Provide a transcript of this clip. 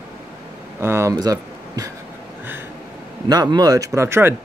Is I've not much, but I've tried